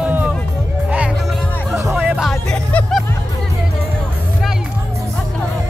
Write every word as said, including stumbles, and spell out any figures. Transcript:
Oyeba te.